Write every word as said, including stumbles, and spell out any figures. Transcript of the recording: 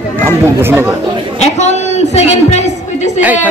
নাম ঘোষণা করো। এখন সেকেন্ড প্রাইজ হইতেছে।